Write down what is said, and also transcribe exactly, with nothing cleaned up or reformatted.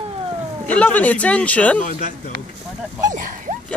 You're loving the attention. Mind that dog. I don't mind.